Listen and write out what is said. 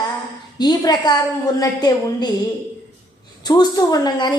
ఈ ప్రకారం ఉన్నట్టే ఉండి చూస్తూ ఉండంగానే.